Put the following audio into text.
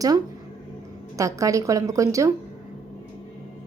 தக்காளி குழம்பு கொஞ்சம்.